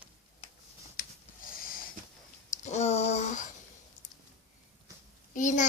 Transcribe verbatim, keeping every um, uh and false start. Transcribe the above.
어, 리나.